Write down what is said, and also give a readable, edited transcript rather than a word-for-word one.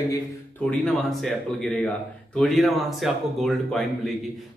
थोड़ी ना वहां से एप्पल गिरेगा, थोड़ी ना वहां से आपको गोल्ड कॉइन मिलेगी।